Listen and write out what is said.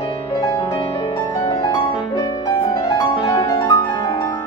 (no speech)